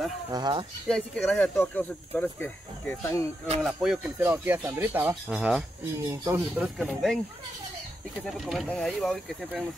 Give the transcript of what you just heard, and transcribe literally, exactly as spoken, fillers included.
Ajá. Y ahí sí que gracias a todos aquellos suscriptores que, que están con el apoyo que le hicieron aquí a Sandrita, ¿va? Ajá. Y todos los suscriptores que nos ven y que siempre comentan ahí, ¿va? Y que siempre nos